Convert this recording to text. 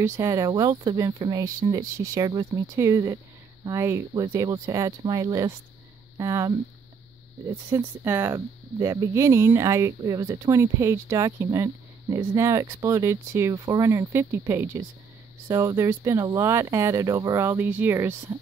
Had a wealth of information that she shared with me too that I was able to add to my list. Since the beginning, it was a 20-page document and it's now exploded to 450 pages. So there's been a lot added over all these years.